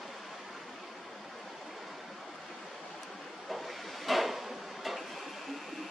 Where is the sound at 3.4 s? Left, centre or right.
Centre.